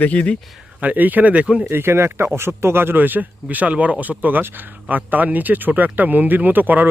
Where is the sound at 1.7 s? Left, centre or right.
Right.